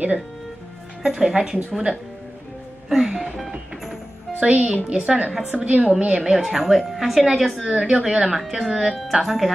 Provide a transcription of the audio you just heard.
的，他腿还挺粗的，唉，所以也算了，他吃不进，我们也没有强喂。他现在就是6个月了嘛，就是早上给他。